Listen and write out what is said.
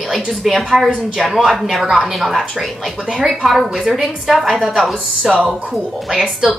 Like just vampires in general, I've never gotten in on that train. Like with the Harry Potter wizarding stuff, I thought that was so cool. Like I still